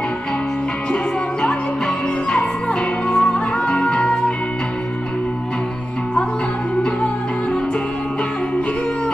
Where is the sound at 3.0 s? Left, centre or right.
Centre.